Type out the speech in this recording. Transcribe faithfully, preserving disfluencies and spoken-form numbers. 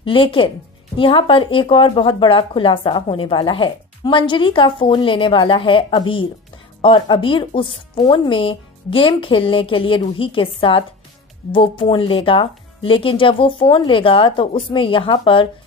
लेकिन यहाँ पर एक और बहुत बड़ा खुलासा होने वाला है। मंजरी का फोन लेने वाला है अबीर, और अबीर उस फोन में गेम खेलने के लिए रूही के साथ वो फोन लेगा। लेकिन जब वो फोन लेगा तो उसमें यहाँ पर।